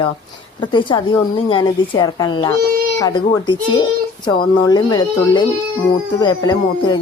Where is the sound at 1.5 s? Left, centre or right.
Centre.